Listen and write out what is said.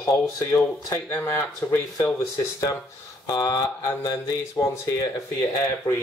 Holes, so you'll take them out to refill the system, and then these ones here are for your air breathing.